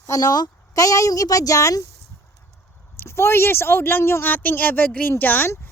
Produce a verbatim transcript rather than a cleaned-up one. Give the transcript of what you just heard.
Ano? Kaya yung iba dyan, four years old lang yung ating evergreen dyan.